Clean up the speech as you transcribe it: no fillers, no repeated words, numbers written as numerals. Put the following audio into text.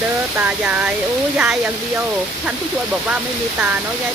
เด้อตายายโอ้ยายอย่างเดียว ท่านผู้ช่วยบอกว่าไม่มีตาเนาะยาย